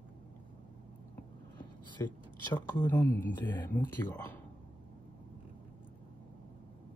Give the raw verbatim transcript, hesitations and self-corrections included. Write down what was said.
接着なんで向きが。